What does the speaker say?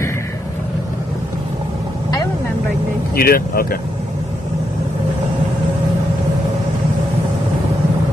I remember this. You did? Okay.